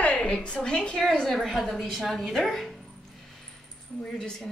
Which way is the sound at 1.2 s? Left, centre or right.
Centre.